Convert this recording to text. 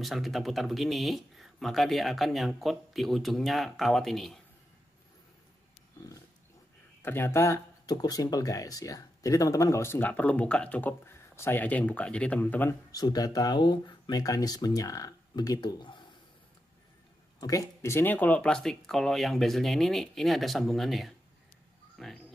Misal kita putar begini, maka dia akan nyangkut di ujungnya kawat ini. Ternyata cukup simple guys ya. Jadi teman-teman nggak perlu buka, cukup saya aja yang buka. Jadi teman-teman sudah tahu mekanismenya begitu. Oke, di sini kalau plastik, kalau yang bezelnya ini ada sambungannya ya. Nah,